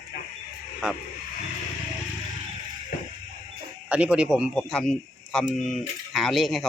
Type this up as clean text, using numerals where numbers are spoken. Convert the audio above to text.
ครับ อันนี้พอดีผมทำหาเลขให้เขา